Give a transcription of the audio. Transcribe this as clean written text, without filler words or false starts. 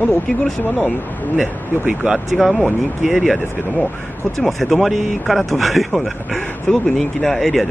本当沖黒島のね、よく行くあっち側も人気エリアですけども、こっちも瀬泊まりから泊まるようなすごく人気なエリア。